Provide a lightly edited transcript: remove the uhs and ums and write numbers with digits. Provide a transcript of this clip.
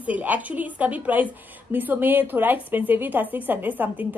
Cell. Actually इसका भी price Meesho में थोड़ा एक्सपेंसिव ही था, 600 समथिंग था।